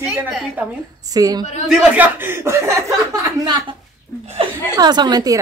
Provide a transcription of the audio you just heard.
Sí, tiene aquí también. Sí. Sí, porque no. No, son mentiras.